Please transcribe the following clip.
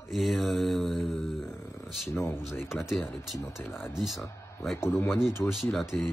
Et sinon, on vous a éclaté, hein, les petits Nantais, là, à 10. Hein. Ouais, Kolo Muani, toi aussi, là, t'es